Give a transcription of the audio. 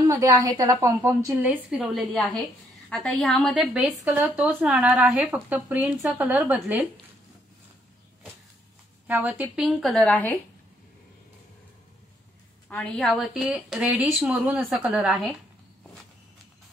मध्ये आहे, त्याला पॉम्पॉमची लेस फिरवलेली आहे. आता ह्यामध्ये बेस कलर तोच राहणार आहे, फक्त प्रिंटचा कलर बदलेल. ह्यावरती पिंक कलर आहे आणि ह्यावरती रेडिश मरून असा कलर आहे.